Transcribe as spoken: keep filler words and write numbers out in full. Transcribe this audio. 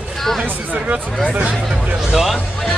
Если взорвется, то знаешь, Что?